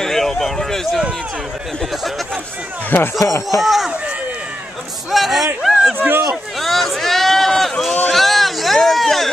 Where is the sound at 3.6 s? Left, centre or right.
Centre.